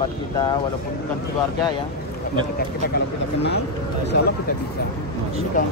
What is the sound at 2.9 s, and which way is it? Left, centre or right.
Speech, left.